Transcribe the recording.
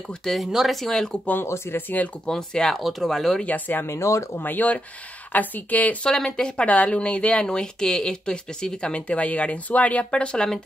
Que ustedes no reciban el cupón o si reciben el cupón sea otro valor, ya sea menor o mayor. Así que solamente es para darle una idea, no es que esto específicamente va a llegar en su área, pero solamente